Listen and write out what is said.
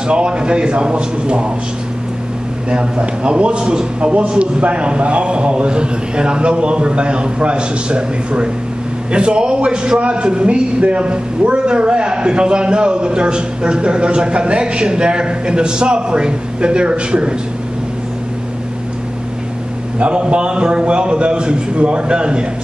So all I can tell you is I once was lost. Now I'm found. I once was bound by alcoholism, and I'm no longer bound. Christ has set me free. And so I always try to meet them where they're at, because I know that there's a connection there in the suffering that they're experiencing. And I don't bond very well to those who aren't done yet.